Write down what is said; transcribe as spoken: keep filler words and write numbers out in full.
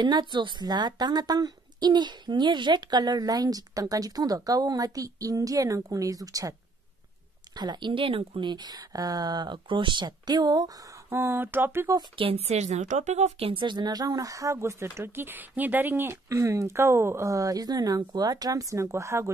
Na tsokh la tanga tang ine nye red color line jik tang kan jik thong do kawo ngati India nang kune zuk chat hala India nang kune cross chat teo Tropic of Cancer zana Tropic of Cancer zana rauna ha gosto to ki nge dari nge kawo izo nang ko Trumps nang ko ha.